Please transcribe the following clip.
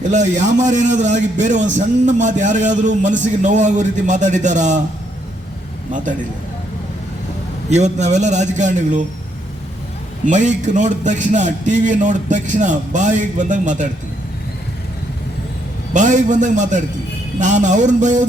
ಇಲ್ಲ ಯಾಮಾರ್ ಏನಾದರೂ ಆಗಿ ಬೇರೆ ಒಂದು ಸಣ್ಣ ಮಾತು ಯಾರಿಗಾದರೂ ಮನಸ್ಸಿಗೆ ನೋವಾಗುವ ರೀತಿ ಮಾತಾಡಿದ್ದಾರಾ? ಮಾತಾಡಿಲ್ಲ. ಇವತ್ತು ನಾವೆಲ್ಲ ರಾಜಕಾರಣಿಗಳು, ಮೈಕ್ ನೋಡಿದ ತಕ್ಷಣ, ಟಿವಿ ನೋಡಿದ ತಕ್ಷಣ ಬಾಯಿಗೆ ಬಂದಾಗ ಮಾತಾಡ್ತೀವಿ, ಬಾಯಿಗೆ ಬಂದಾಗ ಮಾತಾಡ್ತೀವಿ. ನಾನು ಅವ್ರನ್ನ ಬೈಯೋದು.